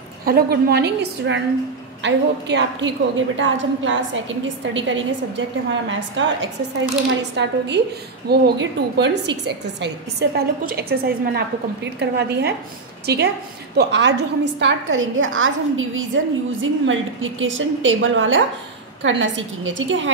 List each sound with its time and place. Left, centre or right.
0.2 s a woman's voice: right